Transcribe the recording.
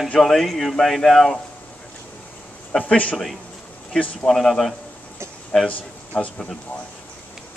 And Joleigh, you may now officially kiss one another as husband and wife.